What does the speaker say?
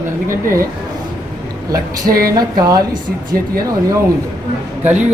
ఎందుకంటే లక్షేణ కాలి సిద్ధ్యతి అని ఒక నియమం ఉంది. కలియుగ.